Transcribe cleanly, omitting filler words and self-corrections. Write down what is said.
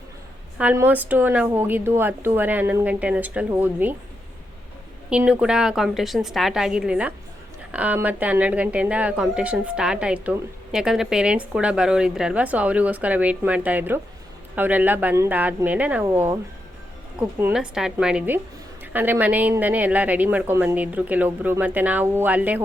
Almost ನಾವು ಹೋಗಿದ್ದು 10:30 11 ಗಂಟೆ ಅನ್ನೋಷ್ಟ್ರಲ್ಲಿ ಹೋದ್ವಿ. ಇನ್ನೂ ಕೂಡ ಕಾಂಪಿಟೇಷನ್ ಸ್ಟಾರ್ಟ್ ಆಗಿರಲಿಲ್ಲ. ಮತ್ತು 12 ಗಂಟೆಯಿಂದ ಕಾಂಪಿಟೇಷನ್ ಸ್ಟಾರ್ಟ್ ಆಯಿತು. ಯಾಕಂದರೆ ಪೇರೆಂಟ್ಸ್ ಕೂಡ ಬರೋರಿದ್ರಲ್ವ, ಸೊ ಅವರಿಗೋಸ್ಕರ ವೇಟ್ ಮಾಡ್ತಾಯಿದ್ರು. ಅವರೆಲ್ಲ ಬಂದಾದಮೇಲೆ ನಾವು ಕುಕ್ಕಿಂಗ್ನ ಸ್ಟಾರ್ಟ್ ಮಾಡಿದ್ವಿ. ಅಂದರೆ ಮನೆಯಿಂದನೇ ಎಲ್ಲ ರೆಡಿ ಮಾಡ್ಕೊಂಬಂದಿದ್ರು ಕೆಲವೊಬ್ಬರು, ಮತ್ತು ನಾವು ಅಲ್ಲೇ.